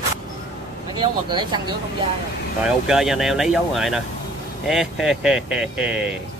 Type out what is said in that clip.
Mấy cái dấu mực rồi lấy xăng giữa không gian rồi. Rồi ok nha anh em, lấy dấu ngoài nè.